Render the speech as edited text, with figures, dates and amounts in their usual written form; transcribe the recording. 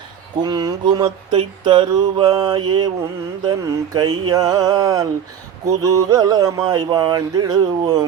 குங்குமத்தை தருவாயே உந்தன் கையால், குதூகலமாய் வாழ்ந்திடுவோம்.